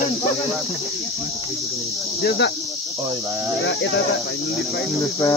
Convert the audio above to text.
यता।